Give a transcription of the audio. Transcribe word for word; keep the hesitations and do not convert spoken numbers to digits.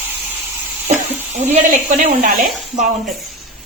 ఉల్లిగడ్డలు ఎక్కువనే ఉండాలి, బాగుంటుంది.